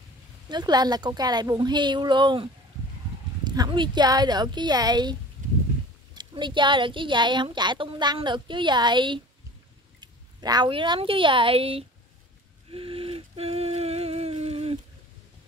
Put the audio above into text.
Nước lên là Coca lại buồn hiu luôn. Không đi chơi được chứ gì. Không đi chơi được chứ gì, không chạy tung tăng được chứ gì. Rầu dữ lắm chứ gì.